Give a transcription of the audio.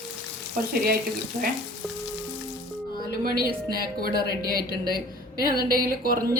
അപ്പോൾ ശരിയായിട്ട് കിട്ടുമേ. 4 മണി സ്നാക്ക് ഇവിടെ റെഡി ആയിട്ടുണ്ട്. പിന്നെ എന്നുണ്ടെങ്കിൽ കുറഞ്ഞ